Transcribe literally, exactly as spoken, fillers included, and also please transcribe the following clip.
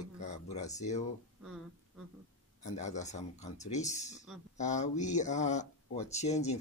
Uh, Brazil, and other some countries. Uh, we are changing.